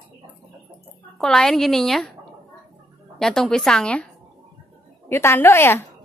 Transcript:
Kok lain gininya? Jantung pisangnya. Yuk tanduk ya?